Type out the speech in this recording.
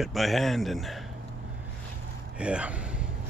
By hand, and yeah.